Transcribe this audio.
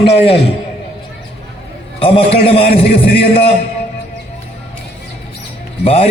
ഉണ്ടായാൽ ആ മക്കളുടെ മാനസിക സ്ഥിതി എന്താ? ഭാര്യ.